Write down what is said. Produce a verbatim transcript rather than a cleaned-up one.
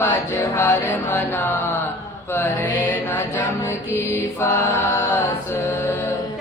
भज हर मना, परे न जम की फास।